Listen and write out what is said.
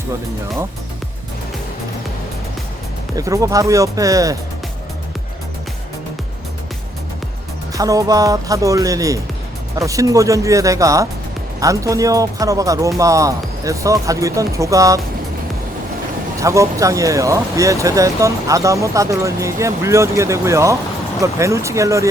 거든요. 예, 그리고 바로 옆에 카노바 타돌리니, 바로 신고전주의 대가 안토니오 카노바가 로마에서 가지고 있던 조각 작업장이에요. 그의 제자였던 아다모 타돌리니에게 물려주게 되고요. 이걸 베누치 갤러리.